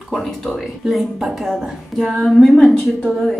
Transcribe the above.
Con esto de la empacada. Ya me manché toda de